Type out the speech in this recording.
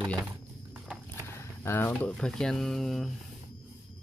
Ya. Untuk bagian.